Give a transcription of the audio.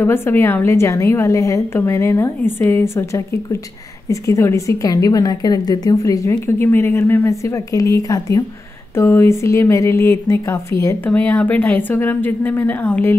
तो बस अभी आंवले जाने ही वाले हैं, तो मैंने ना इसे सोचा कि कुछ इसकी थोड़ी सी कैंडी बना के रख देती हूँ फ्रिज में, क्योंकि मेरे घर में मैं सिर्फ अकेली ही खाती हूँ, तो इसीलिए मेरे लिए इतने काफ़ी है। तो मैं यहाँ पे 250 ग्राम जितने मैंने आंवले।